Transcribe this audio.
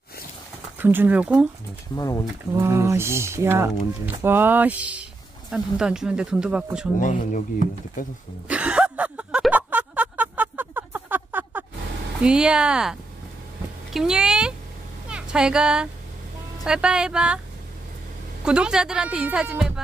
돈 주려고? 10만 원. 와, 씨, 야. 와, 씨. 난 돈도 안 주는데 돈도 받고 좋네. 5만 원 여기한테 뺏었어요. 유희야, 김유희, 잘 가. 빠이빠이 해봐. 구독자들한테 인사 좀 해봐.